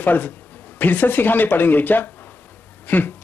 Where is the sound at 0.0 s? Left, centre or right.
Left.